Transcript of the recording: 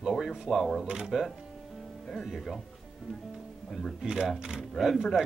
Lower your flower a little bit. There you go. And repeat after me. Bradfordi